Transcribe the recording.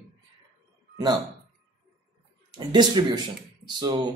Now, distribution. So